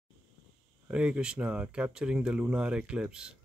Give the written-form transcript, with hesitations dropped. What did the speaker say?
Hare Krishna, capturing the lunar eclipse.